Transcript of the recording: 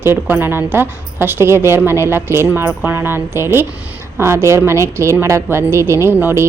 ಇಟ್ಕೊಳ್ಳೋಣ ಅಂತ ಫಸ್ಟಿಗೆ ದೇವ್ರ ಮನೆಯೆಲ್ಲ ಕ್ಲೀನ್ ಮಾಡ್ಕೊಳ್ಳೋಣ ಅಂತೇಳಿ ದೇವ್ರ ಮನೆ ಕ್ಲೀನ್ ಮಾಡೋಕ್ಕೆ ಬಂದಿದ್ದೀನಿ ನೋಡಿ.